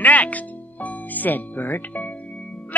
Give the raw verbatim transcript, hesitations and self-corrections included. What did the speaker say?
Next, said Bert.